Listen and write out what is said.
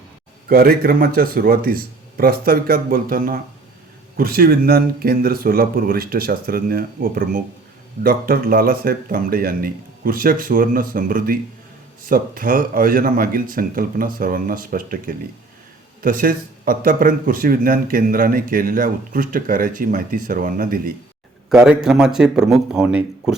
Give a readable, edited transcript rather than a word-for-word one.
कार्यक्रमाच्या सुरुवातीस प्रास्ताविकात बोलताना कृषी विज्ञान केंद्र सोलापूर वरिष्ठ शास्त्रज्ञ व प्रमुख डॉक्टर लालासाहेब तांबडे यांनी कृषक सुवर्ण समृद्धी सप्ताह आयोजनामागील संकल्पना सर्वांना स्पष्ट केली. तसेच आत्तापर्यंत कृषी विज्ञान केंद्राने केलेल्या उत्कृष्ट कार्याची माहिती सर्वांना दिली. कार्यक्रमाचे प्रमुख पाहुणे.